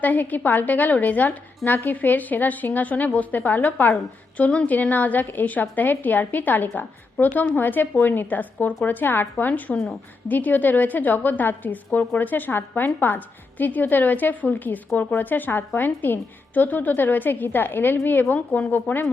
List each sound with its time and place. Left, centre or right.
0.0 s a woman's voice: left